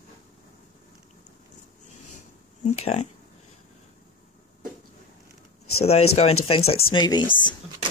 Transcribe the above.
Okay. So those go into things like smoothies.